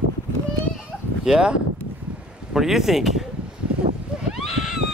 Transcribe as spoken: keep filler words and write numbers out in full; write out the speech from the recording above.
Yeah? What do you think?